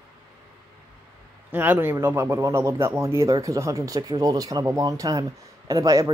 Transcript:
And I don't even know if I would want to live that long either, because 106 years old is kind of a long time. And if I ever